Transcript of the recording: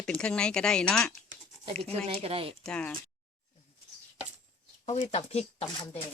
เป็นเครื่องในก็ได้เนาะ ใส่พริกเครื่องในก็ได้ จ้า เขาก็ตำพริกตำหอมแดง